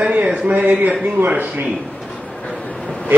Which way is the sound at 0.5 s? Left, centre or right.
Right.